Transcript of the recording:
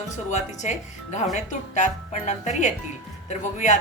सुरुवातीचे घावणे तुटतात, पण नंतर येतील. तर बघूया.